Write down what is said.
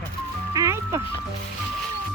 Ai po.